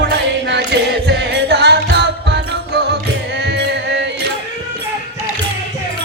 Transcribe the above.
ఎప్పుడైనా చేసేదా తప్పనుకోకే.